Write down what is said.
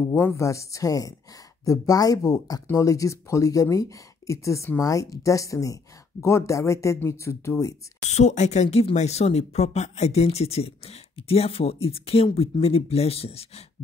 1 verse 10. The Bible acknowledges polygamy. It is my destiny. God directed me to do it so I can give my son a proper identity. Therefore, it came with many blessings.